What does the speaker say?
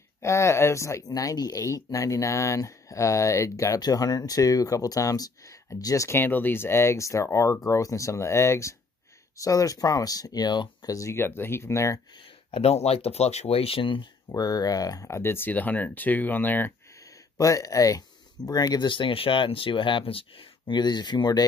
It was like 98, 99. It got up to 102 a couple times. I just candled these eggs. There are growth in some of the eggs. So there's promise, you know, because you got the heat from there. I don't like the fluctuation where I did see the 102 on there. But, hey, we're going to give this thing a shot and see what happens. We're going to give these a few more days.